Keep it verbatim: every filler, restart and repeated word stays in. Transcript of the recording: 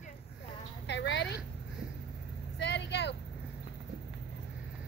Okay, ready? Steady, go.